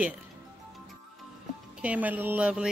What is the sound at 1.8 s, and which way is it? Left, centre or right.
Speech, centre.